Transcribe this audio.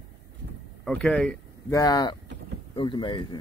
Okay, that looks amazing.